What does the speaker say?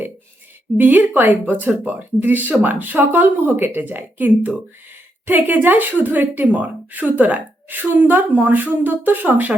বিয়ের কয়েক বছর পর দৃশ্যমান সকল মোহ কেটে যায়, কিন্তু থেকে যায় শুধু একটি মন। সুতরাং সুন্দর মন সুন্দর তো সংসার।